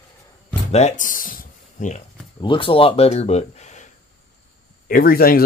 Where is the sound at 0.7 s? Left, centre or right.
Left.